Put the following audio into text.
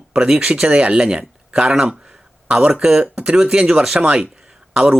പ്രതീക്ഷിച്ചതേ അല്ല ഞാൻ. കാരണം അവർക്ക് 25 വർഷമായി അവർ.